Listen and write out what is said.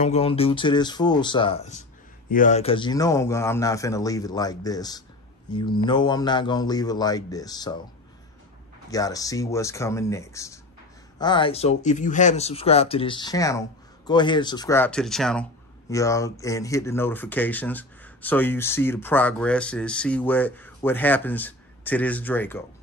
I'm gonna do to this full size. Yeah, because you know I'm not finna leave it like this. You know I'm not gonna leave it like this. So you gotta see what's coming next. All right, so if you haven't subscribed to this channel, go ahead and subscribe to the channel, y'all, and hit the notifications so you see the progress and see what happens to this Draco.